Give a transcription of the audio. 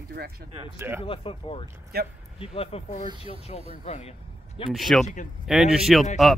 Direction. Yeah, just keep your left foot forward. Yep. Keep left foot forward, shield shoulder in front of you. Yep. And your shield up.